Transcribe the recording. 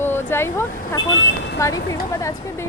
তো যাই হোক, এখন বাড়ি ফিরবো, বাট আজকের দিন।